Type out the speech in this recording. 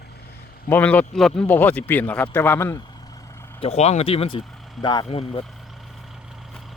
บ่แม่นรถมันบ่พอสิปีนหรอกครับ แต่ว่ามันเจ้าของที่มันสิดากงุนเบิด